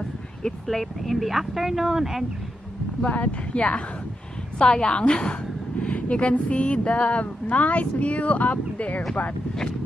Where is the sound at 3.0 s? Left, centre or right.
Left.